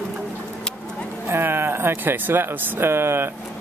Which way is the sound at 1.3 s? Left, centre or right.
Right.